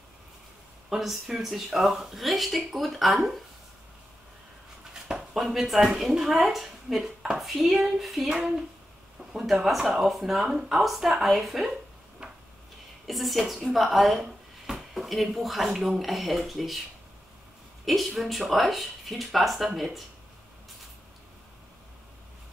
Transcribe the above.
Und es fühlt sich auch richtig gut an. Und mit seinem Inhalt, mit vielen, vielen Unterwasseraufnahmen aus der Eifel, ist es jetzt überall in den Buchhandlungen erhältlich. Ich wünsche euch viel Spaß damit.